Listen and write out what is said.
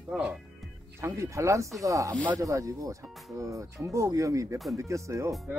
장비 밸런스가 안 맞아가지고 그 전복 위험이 몇 번 느꼈어요.